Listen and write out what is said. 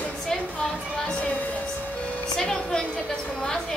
From St. Paul to Los Angeles. The second plane took us from Los